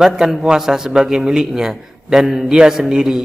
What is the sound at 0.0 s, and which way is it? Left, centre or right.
A man's voice, centre.